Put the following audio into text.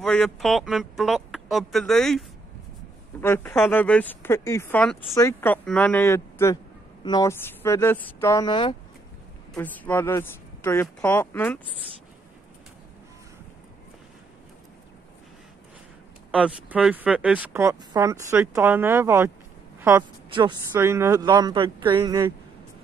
The apartment block, I believe. The colour is pretty fancy, got many of the nice villas down here, as well as the apartments. As proof it is quite fancy down here, I have just seen a Lamborghini.